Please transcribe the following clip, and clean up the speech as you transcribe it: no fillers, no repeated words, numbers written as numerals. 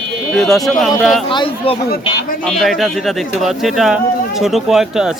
প্রিয় দর্শক, আমরা এটা যেটা দেখতে পাচ্ছি, এটা ছোট কয়েকটা।